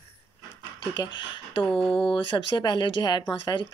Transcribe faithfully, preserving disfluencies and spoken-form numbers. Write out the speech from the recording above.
ठीक है, तो सबसे पहले जो है एटमॉस्फेरिक।